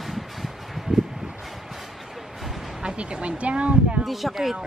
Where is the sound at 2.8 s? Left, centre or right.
Right.